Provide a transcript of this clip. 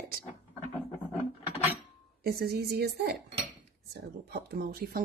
It's as easy as that. So we'll pop the multifunction.